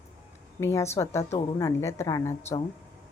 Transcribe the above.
मी ह्या स्वतः तोडून आणल्यात रानात जाऊन.